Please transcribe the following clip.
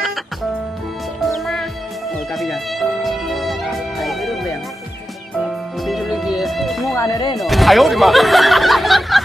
Oh, kapika? Aipé beyang. Ngo ané re no. Ayo, rima.